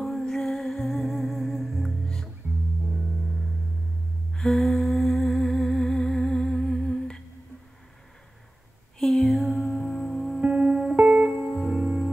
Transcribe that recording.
Roses and you.